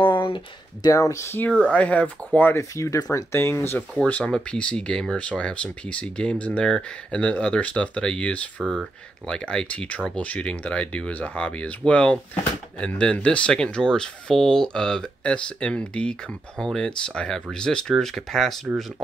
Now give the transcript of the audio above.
Down here, I have quite a few different things. Of course, I'm a PC gamer, so I have some PC games in there, and then other stuff that I use for like IT troubleshooting that I do as a hobby as well. And then this second drawer is full of SMD components. I have resistors, capacitors, and